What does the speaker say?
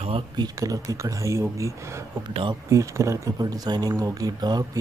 Dark peach colour की कढ़ाई होगी और dark peach colour के ऊपर डिज़ाइनिंग होगी। डार्क।